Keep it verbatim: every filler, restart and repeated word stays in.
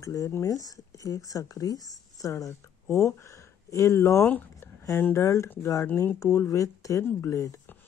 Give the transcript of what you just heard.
Lane means एक सकरी सड़क। Hoe, a long handled gardening tool with thin blade.